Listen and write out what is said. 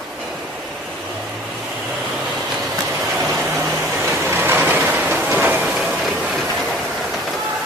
(no speech)